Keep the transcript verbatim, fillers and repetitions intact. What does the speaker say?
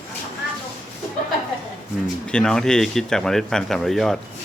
อืมพี่น้องที่คิดจากเมล็ดพันธุ์สามร้อยยอด